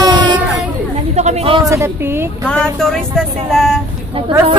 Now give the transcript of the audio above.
Nandito kami ngayon sa The Peak. Mga turista sila.